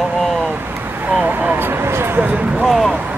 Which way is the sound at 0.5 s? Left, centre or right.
Right.